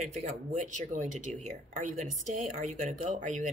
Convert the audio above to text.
And figure out what you're going to do here. Are you going to stay? Are you going to go? Are you going